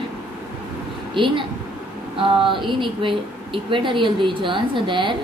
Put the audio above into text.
In equatorial regions there.